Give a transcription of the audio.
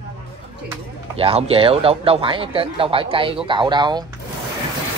Dạ không chịu, đâu phải cây của cậu đâu.